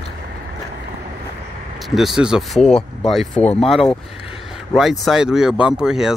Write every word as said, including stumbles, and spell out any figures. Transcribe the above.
This is a four by four model. Right side rear bumper has